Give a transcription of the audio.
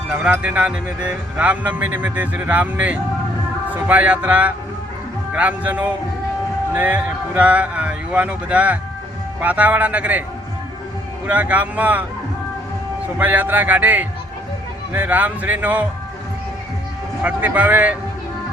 નવરાત્રિના નિમિત્તે, રામનવમી નિમિત્તે શ્રી રામની શોભાયાત્રા ગ્રામજનો ને પૂરા યુવાનો બધા પાંથાવાડા નગરે પૂરા ગામમાં શોભાયાત્રા કાઢી ને રામશ્રીનો ભક્તિભાવે.